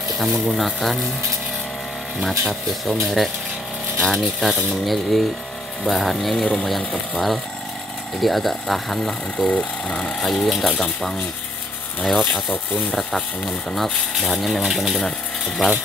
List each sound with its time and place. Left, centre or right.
0.2 s speech: centre
2.2 s speech: centre
6.3 s speech: centre
8.2 s speech: centre
9.5 s speech: left
10.2 s speech: centre
12.0 s speech: centre
14.1 s speech: centre
15.0 s a sound: centre